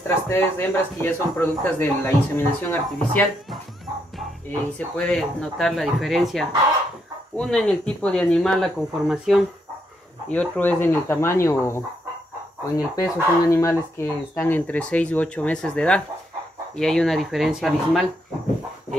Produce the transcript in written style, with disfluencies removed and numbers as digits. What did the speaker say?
Estas tres hembras que ya son productos de la inseminación artificial, y se puede notar la diferencia, uno en el tipo de animal, la conformación, y otro es en el tamaño o en el peso. Son animales que están entre 6 u 8 meses de edad y hay una diferencia abismal.